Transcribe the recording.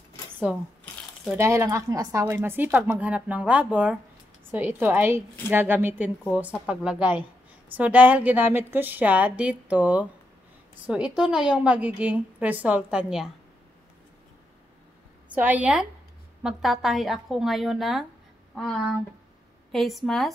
So dahil ang aking asawa ay masipag maghanap ng rubber, so ito ay gagamitin ko sa paglagay. So dahil ginamit ko siya dito, so ito na yung magiging resulta niya. So ayan, magtatahi ako ngayon ng face mask.